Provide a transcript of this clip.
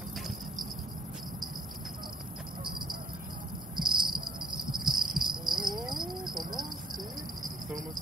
Oh, pas mal, c'était.